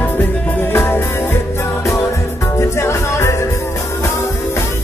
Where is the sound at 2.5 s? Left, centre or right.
Left.